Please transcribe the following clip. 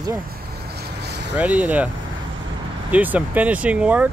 Ready to do some finishing work.